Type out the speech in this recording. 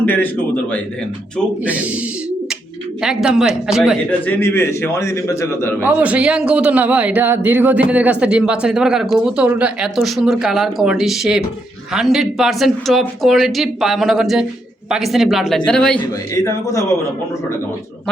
Danish কবুতর ভাই, দেখেন চোখ দেখেন। একদম ভাই, আশিক ভাই। এটা যে নিবে সে অনেকদিন ডিম বাচ্চা করতে পারবে। অবশ্যই ইয়াং কবুতর না ভাই, এটা দীর্ঘদিন এদের কাছ থেকে ডিম বাচ্চা নিতে পারে, কারণ কবুতর ওটা এত সুন্দর colour, quality, shape, 100% top quality, মনে করেন যে পাকিস্তানি ব্লাড লাইন, তাই ভাই? জি ভাই, এই দামে কোথাও পাবো না, 1500 টাকা মাত্র।